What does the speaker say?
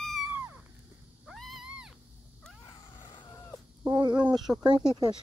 Oh, you're Mr. Cranky Pants.